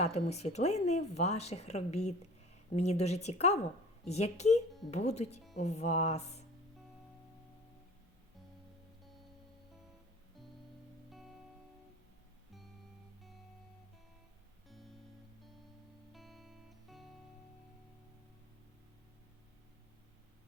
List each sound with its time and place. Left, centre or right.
0.0 s speech: left
11.1 s music: centre
14.7 s music: centre
16.1 s music: centre